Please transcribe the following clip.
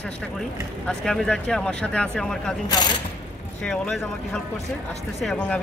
চেষ্টা করি। আজকে আমি যাচ্ছি, আমার সাথে আছে আমার কাজিন জাভেদ, সে অলওয়েজ আমাকে হেল্প করছে, আসতেছে এবং আমি।